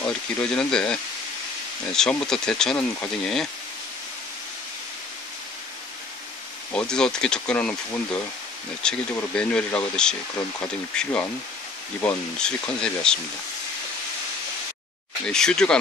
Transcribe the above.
이렇게 이루어지는데, 처음부터 대처하는 과정에 어디서 어떻게 접근하는 부분들, 체계적으로 매뉴얼이라고 하듯이 그런 과정이 필요한 이번 수리 컨셉이었습니다. 휴즈가.